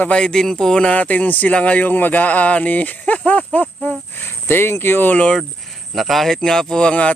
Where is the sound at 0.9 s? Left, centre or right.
Left.